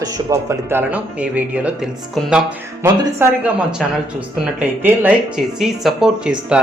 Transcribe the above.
శుభ ఫలితాలను ఈ వీడియోలో తెలుసుకుందాం. మొదటిసారిగా మా ఛానల్ చూస్తున్నట్లయితే లైక్ చేసి సపోర్ట్ చేస్తారు.